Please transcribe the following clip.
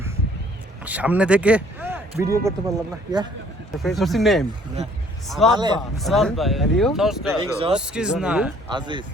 সামনে থেকে ভিডিও করতে পারলাম না। Yeah, friends, what's your name? And you? Aziz.